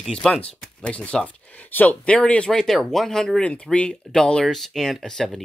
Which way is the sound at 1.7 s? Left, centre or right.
Left.